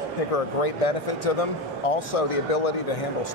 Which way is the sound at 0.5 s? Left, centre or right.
Left.